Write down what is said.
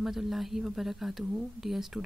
Rahmatullahi wabarakatuhu, dear students.